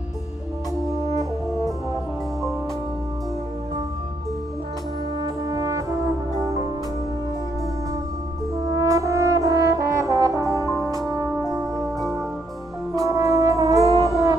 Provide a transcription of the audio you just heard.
(no speech)